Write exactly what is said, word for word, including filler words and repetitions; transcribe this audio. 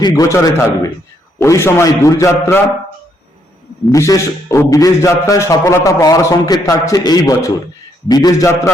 গোচরে থাকবে। ওই সময় দূরযাত্রা, বিশেষ ও বিদেশ যাত্রায় সফলতা পাওয়ার সংকেত থাকছে এই বছর। বিদেশ যাত্রা।